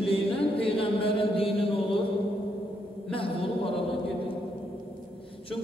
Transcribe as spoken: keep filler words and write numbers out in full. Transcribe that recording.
Ilə Peyğəmbərin dini nə olur? Məhv olub aradan gedir. Çünki